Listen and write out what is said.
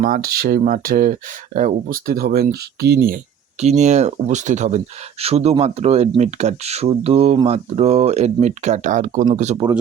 মাঠ, সেই মাঠে উপস্থিত হবেন কি নিয়ে, কি নিয়ে উপস্থিত হবেন? শুধুমাত্র অ্যাডমিট কার্ড, শুধুমাত্র অ্যাডমিট কার্ড, আর কোনো কিছু প্রয়োজন।